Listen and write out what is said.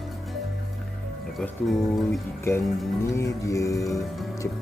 Lepas tu ikan ni dia cepat.